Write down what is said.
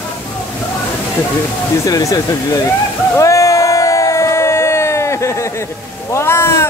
Woi, bola.